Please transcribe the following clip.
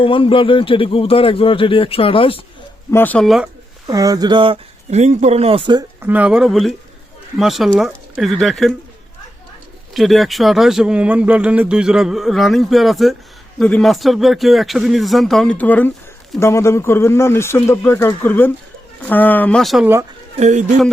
Oman ব্লাডের teddy কবুতর, এক জোড়া টেডি 128, মাশাল্লাহ, যেটা রিং পরানো আছে। আমি আবারও বলি, মাশাল্লাহ, এই যে দেখেন টেডি 128 এবং ওমান ব্লাডের দুই জোড়া রানিং পেয়ার আছে। যদি মাস্টার পেয়ার কেউ একসাথে নিতে চান তাও নিতে পারেন, দামাদামি করবেন না, নিঃসন্দেহে আপনারা কালেক্ট করবেন। মাশাল্লাহ, এই দুই।